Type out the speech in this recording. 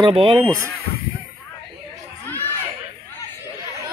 Na bola, moço.